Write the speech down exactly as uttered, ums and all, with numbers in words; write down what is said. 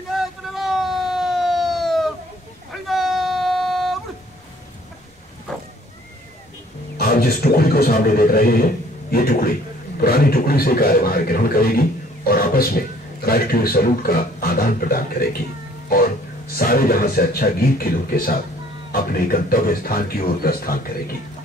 आप जिस टुकड़ी को सामने देख रहे हैं, ये टुकड़ी पुरानी टुकड़ी से कार्यभार ग्रहण करेगी और आपस में राष्ट्रीय सैल्यूट का आदान प्रदान करेगी और सारे जहां से अच्छा गीत की धुन के साथ अपने गंतव्य स्थान की ओर प्रस्थान करेगी।